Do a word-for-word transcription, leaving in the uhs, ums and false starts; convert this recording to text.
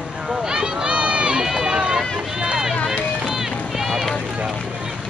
He almost got picked off second base. Obviously was out.